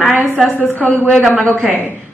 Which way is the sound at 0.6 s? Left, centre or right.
Left.